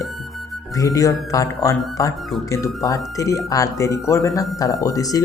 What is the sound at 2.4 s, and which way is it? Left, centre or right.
Speech, centre.